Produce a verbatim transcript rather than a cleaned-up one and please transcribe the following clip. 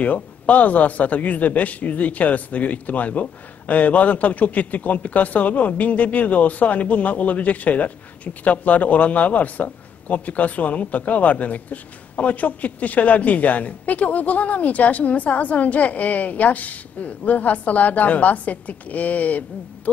Bazı hastalar tabii yüzde beş, yüzde iki arasında bir ihtimal bu. Ee, bazen tabii çok ciddi komplikasyon olabilir ama binde bir de olsa hani bunlar olabilecek şeyler. Çünkü kitaplarda oranlar varsa komplikasyon oranı mutlaka var demektir. Ama çok ciddi şeyler değil yani. Peki uygulanamayacağı, şimdi mesela az önce e, yaşlı hastalardan Evet. bahsettik. E,